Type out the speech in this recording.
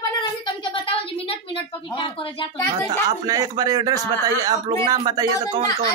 बना रही तनके बताओ जी मिनट मिनट पर की का करे जात। हाँ, तो अपना एक बार एड्रेस बताइए, आप लोग नाम बताइए तो कौन कौन।